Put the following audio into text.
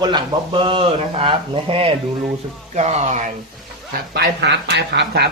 หลัง bobber นะครับแน่ดูรูสุดก่อนครับปลายพับปลายพับครับ